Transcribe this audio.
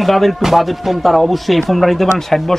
যাদের একটু বাজেট কম তারা অবশ্যই এই ফোনটা নিতে পারেন। 60 বছর।